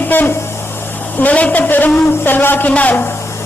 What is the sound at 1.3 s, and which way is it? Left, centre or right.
A man's voice, left.